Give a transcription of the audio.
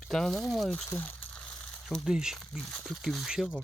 Bir tane daha mı var yoksa? Çok değişik bir kök gibi bir şey var.